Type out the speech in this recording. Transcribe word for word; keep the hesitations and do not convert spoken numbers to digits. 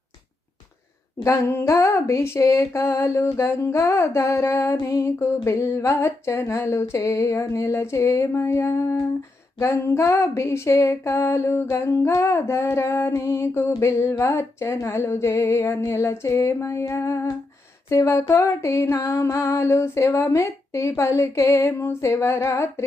గంగాభిషేకాలు గంగాధర నీకు బిల్వార్చనలు చేయ నిలచేమయా. గంగాభిషేకాలు గంగాధర నీకు బిల్వార్చనలు చేయ నిలచేమయా. శివకోటి నామాలు శివమెత్తి పలికేము శివరాత్రి.